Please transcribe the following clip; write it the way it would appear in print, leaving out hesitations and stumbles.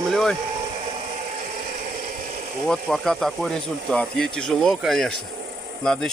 Землей. Вот пока такой результат. Ей тяжело, конечно. Надо.